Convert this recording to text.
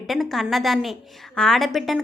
బిడ్డను కన్నదాన్నే. ఆడబిడ్డను.